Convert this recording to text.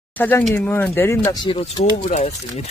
사장님은 내림낚시로 조업을 하였습니다.